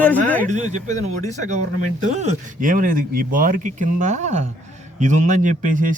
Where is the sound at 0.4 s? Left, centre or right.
Right.